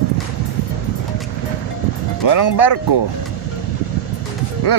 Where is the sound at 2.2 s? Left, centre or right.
Left.